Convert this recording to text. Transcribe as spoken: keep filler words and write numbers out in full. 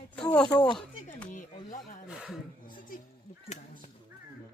더워, 더워. 수직은이 올라간 그 수직 높이 말하는.